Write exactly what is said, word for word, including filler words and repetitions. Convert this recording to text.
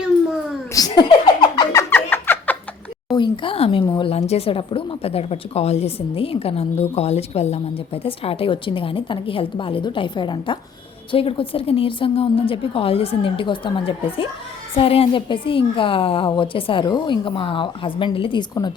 So ఇంకా మేము lunch చేసేటప్పుడు మా పెద్ద ఆడపడుచు కాల్ చేసింది. ఇంకా నందు కాలేజ్కి వెళ్దామని చెప్పి అయితే స్టార్ట్ అయ్యి వచ్చింది. కానీ తనకి హెల్త్ బాగాలేదు, టైఫాయిడ్ అంట. సో ఇక్కడికి వచ్చేసరికి నీరసంగా ఉందని చెప్పి కాల్ చేసింది, ఇంటికి వస్తామని చెప్పేసి. సరే అని చెప్పేసి ఇంకా వచ్చేసారు. ఇంకా మా హస్బెండ్ వెళ్ళి తీసుకొని వచ్చారు.